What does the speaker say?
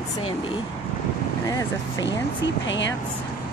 Sandy. And it has a fancy pants.